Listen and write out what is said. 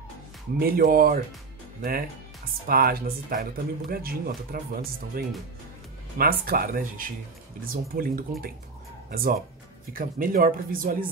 melhor, né? As páginas e tal. Ainda tá meio bugadinho, ó, tá travando, vocês estão vendo? Mas, claro, né, gente? Eles vão polindo com o tempo. Mas, ó, fica melhor pra visualizar.